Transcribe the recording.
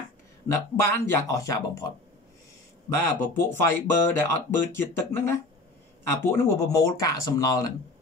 ណាបានយ៉ាងអស្ចារ្យបំផុត។ បាទ ពពួក fiber ដែលអត់បឺតជាតិទឹកហ្នឹងណា អាពួកហ្នឹងវាប្រមូលកាកសំណល់ហ្នឹង។